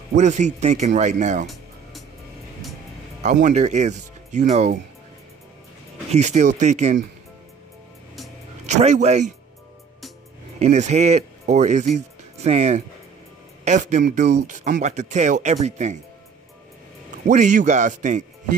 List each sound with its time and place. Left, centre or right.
0.1 s speech: right
3.2 s speech: right
6.1 s speech: right
8.6 s speech: right
10.6 s speech: right
17.3 s speech: right